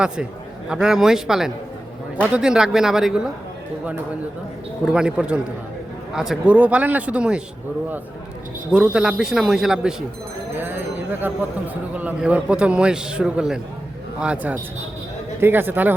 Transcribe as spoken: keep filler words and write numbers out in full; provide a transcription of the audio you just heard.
আছে। আপনারা মহিষ পালেন, কতদিন রাখবেন আবার এগুলো? কুরবানি পর্যন্ত। কুরবানি পর্যন্ত। আচ্ছা, গরুও পালেন না শুধু মহিষ? গরু আছে। গরুতে লাভ বেশি না মহিষে লাভ বেশি? এ- এবারকার প্রথম শুরু করলাম। এবার প্রথম মহিষ শুরু করলেন। আচ্ছা আচ্ছা, ঠিক আছে তাহলে।